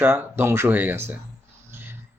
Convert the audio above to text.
ধ্বংস হয়ে গেছে।